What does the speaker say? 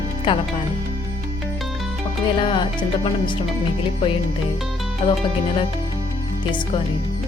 కలపాలి. ఒకవేళ చింతపండు మిశ్రమం మిగిలిపోయి ఉంటే అది ఒక గిన్నెలో తీసుకొని.